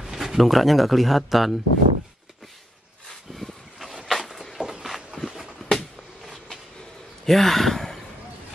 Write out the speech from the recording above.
Dongkraknya nggak kelihatan. Ya.